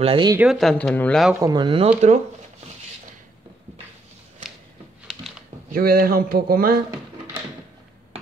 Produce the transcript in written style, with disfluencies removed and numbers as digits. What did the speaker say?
Dobladillo, tanto en un lado como en otro. Yo voy a dejar un poco más.